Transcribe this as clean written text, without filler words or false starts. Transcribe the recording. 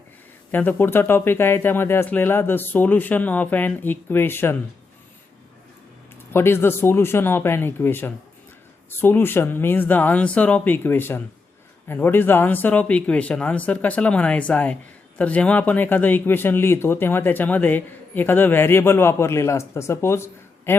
त्यानंतर पुढचा टॉपिक आहे त्यामध्ये असलेला the solution of an equation. What is the solution of an equation? Solution means the answer of equation. And what is the answer of equation? Answer कशाला म्हणायचं आहे? तर जेव्हा आपण एखादं इक्वेशन लिहितो, तेव्हा त्याच्यामध्ये एखादं व्हॅरिएबल वापरलेलं असतं. सपोज.